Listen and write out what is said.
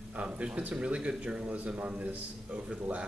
There's been some really good journalism on this over the last